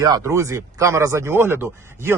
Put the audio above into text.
Друзі, камера заднього огляду є.